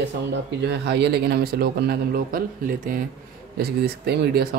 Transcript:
Sound आपकी जो है हाई है, लेकिन हमें इसे लो करना है तो हम लो कर लेते हैं। जैसे कि देख सकते हैं मीडिया साउंड।